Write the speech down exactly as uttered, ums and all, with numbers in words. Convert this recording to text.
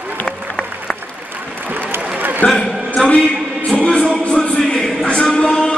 네, 자 우리 조규성 선수에게 다시 한번.